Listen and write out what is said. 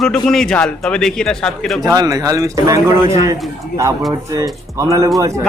পুরোটুকুনি ঝাল, তবে দেখি এটা স্বাদ কিরকম। ঝাল না, ঝাল মিষ্টি। ম্যাঙ্গো রয়েছে, তারপর হচ্ছে কমলা লেবু আছে।